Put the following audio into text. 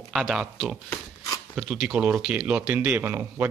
adatto per tutti coloro che lo attendevano.